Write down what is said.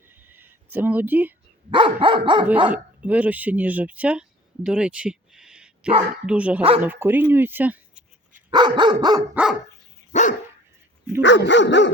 Це молоді вирощені живця. До речі, дуже гарно вкорінюються. Дуже.